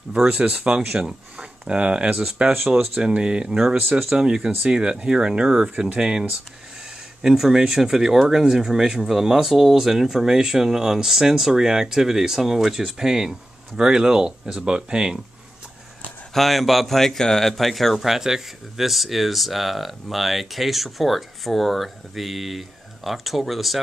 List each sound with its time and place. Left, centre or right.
0.1 s speech: centre
0.4 s speech: right
0.7 s speech: centre
16.3 s speech: centre